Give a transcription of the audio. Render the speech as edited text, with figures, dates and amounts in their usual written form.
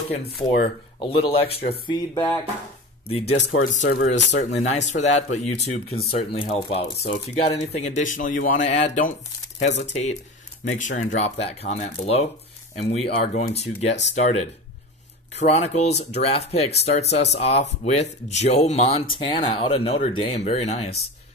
Looking for a little extra feedback, the Discord server is certainly nice for that, but YouTube can certainly help out. So if you got anything additional you want to add, don't hesitate. Make sure and drop that comment below, and we are going to get started. Chronicles Draft Pick starts us off with Joe Montana out of Notre Dame. Very nice.